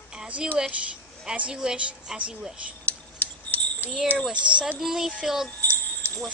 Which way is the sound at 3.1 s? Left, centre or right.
Left.